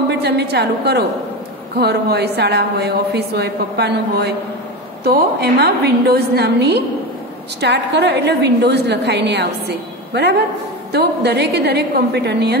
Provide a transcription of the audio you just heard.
Computer તમે ચાલુ કરો, ઘર હોય, શાળા હોય, ઓફિસ હોય, પપ્પાનું હોય, તો એમાં વિન્ડોઝ નામની સ્ટાર્ટ કરો એટલે વિન્ડોઝ લખાઈને આવશે, બરાબર? તો દરેકે દરેક કોમ્પ્યુટરની.